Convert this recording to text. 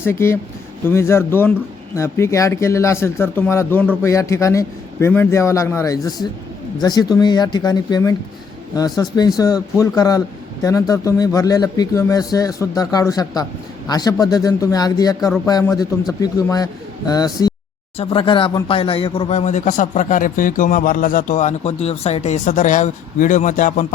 जसे की तुम्ही जर दोन पीक ॲड केलेलं असेल तर तुम्हाला 2 रुपये या ठिकाणी पेमेंट द्यावा लागणार आहे. जशी जशी तुम्ही या ठिकाणी पेमेंट सस्पेन्स फुल कराल, त्यानंतर तुम्ही भरलेल्या पीक विम्याचे सुद्धा काढू शकता. अशा पद्धतीने तुम्ही अगदी 1 रुपयामध्ये तुमचा पीक विमा अशा प्रकारे आपण पाहिला 1 रुपयामध्ये कसा प्रकारे पीक विमा भरला जातो आणि कोणती वेबसाईट आहे, सदर ह्या व्हिडिओमध्ये आपण.